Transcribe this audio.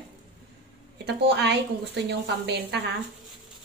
Ito po ay kung gusto nyong pambenta ha.